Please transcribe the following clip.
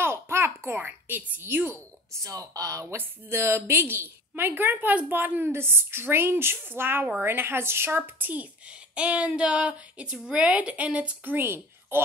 Oh, Popcorn, it's you. So, what's the biggie? My grandpa's bought in this strange flower, and it has sharp teeth. And, it's red and it's green. Oh,